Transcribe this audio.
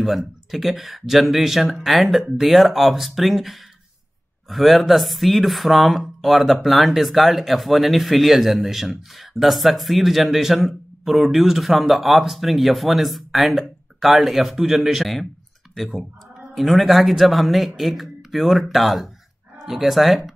G1, ठीक है, generation and their offspring where the seed from और the plant is called F1 यानी filial generation. The succeed generation produced from the offspring F1 is and called F2 generation. देखो इन्होंने कहा कि जब हमने एक प्योर टाल, ये कैसा है?